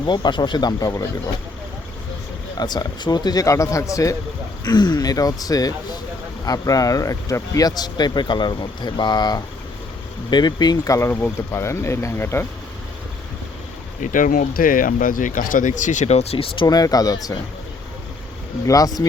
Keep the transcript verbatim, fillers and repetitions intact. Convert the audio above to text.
পাশাপাশি দামটা বলে দেব। আচ্ছা, শুরুতে যে কালারটা থাকছে এটা হচ্ছে আপনার একটা পিঁয়াজ টাইপের কালারের মধ্যে বা baby pink colour বলতে পারেন এই লেহেঙ্গাটার। এটার মধ্যে আমরা যে কাজটা দেখছি সেটা হচ্ছে স্টোনের কাজ আছে, গ্লাস।